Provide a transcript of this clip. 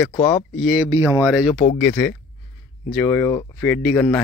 देखो आप, ये भी हमारे जो पोगे थे, जो फेडी गन्ना।